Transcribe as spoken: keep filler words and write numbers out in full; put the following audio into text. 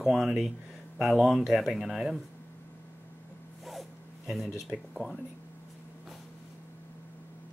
Quantity by long tapping an item, and then just pick the quantity.